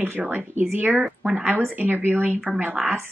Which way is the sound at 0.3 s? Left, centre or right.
Right.